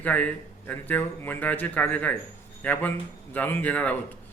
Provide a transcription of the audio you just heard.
काय आहे आणि त्या मंडळाचे कार्य काय हे आपण जाणून घेणार आहोत.